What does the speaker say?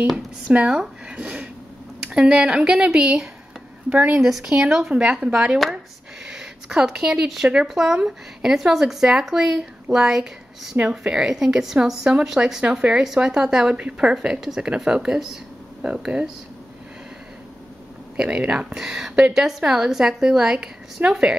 Smell. And then I'm going to be burning this candle from Bath & Body Works. It's called Candied Sugarplum, and it smells exactly like Snow Fairy. I think it smells so much like Snow Fairy, so I thought that would be perfect. Is it going to focus? Focus. Okay, maybe not. But it does smell exactly like Snow Fairy.